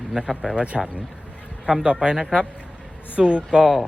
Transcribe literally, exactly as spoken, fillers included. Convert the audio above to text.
นะครับ แปลว่าฉัน คำต่อไปนะครับ ซูกอ